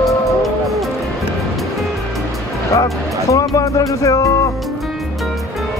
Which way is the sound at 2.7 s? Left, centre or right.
Left.